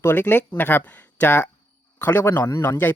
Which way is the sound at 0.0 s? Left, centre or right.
Left.